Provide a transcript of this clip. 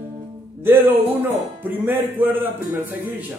Dedo 1, primer cuerda, primer cejilla.